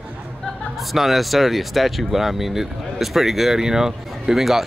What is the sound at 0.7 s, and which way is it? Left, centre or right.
Speech, centre.